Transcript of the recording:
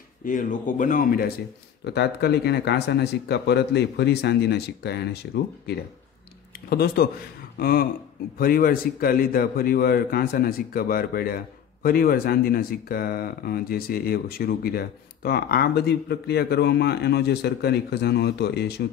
એ લોકો બનાવવા માંડ્યા છે. તો તાત્કાલિક એણે કાંસાના સિક્કા પરત લઈ ફરી ચાંદીના સિક્કા એણે શરૂ કર્યા. તો દોસ્તો, ફરીવાર સિક્કા લીધા, ફરીવાર કાંસાના સિક્કા બહાર પાડ્યા, ફરીવાર ચાંદીના સિક્કા જે છે એ શરૂ કર્યા. તો આ બધી પ્રક્રિયા કરવામાં એનો જે સરકારી ખજાનો હતો એ શું